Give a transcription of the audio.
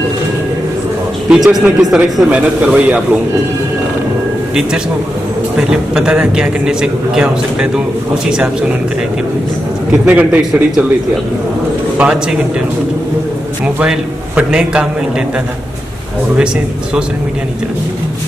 Teachers ने किस तरह से मेहनत करवाई है आप लोगों को? टीचर्स को पहले पता था क्या करने से क्या हो सकता है, तो उस हिसाब से उन्होंने कराई थी। कितने घंटे स्टडी चल रही थी आपकी? 5-6 घंटे रोज। मोबाइल पढ़ने के काम में लेता था और वैसे सोशल मीडिया नहीं चलाता।